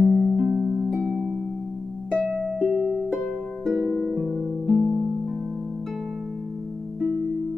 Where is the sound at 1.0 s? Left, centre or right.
Centre.